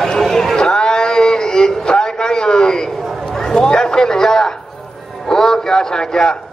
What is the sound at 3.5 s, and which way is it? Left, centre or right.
A man's voice, centre.